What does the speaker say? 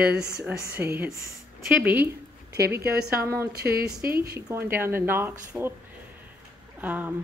Let's see, it's Tibby. Tibby goes home on Tuesday. She's going down to Knoxville.